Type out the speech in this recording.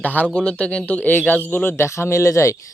ধারগুলোতে কিন্তু এই গাছগুলো দেখা মিলে যায়।